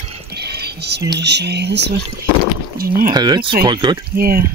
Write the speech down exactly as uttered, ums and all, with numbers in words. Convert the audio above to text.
I just wanted to show you this one. I don't know. Hey, that's quite good. Yeah.